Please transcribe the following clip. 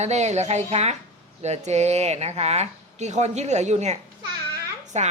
ณเดชน์เหลือใครคะ เหลือเจนะคะ กี่คนที่เหลืออยู่เนี่ย สาม สาม